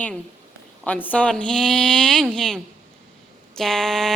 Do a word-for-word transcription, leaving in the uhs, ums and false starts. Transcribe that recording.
ง อ่อนซ่อนแฮงแฮง จ้า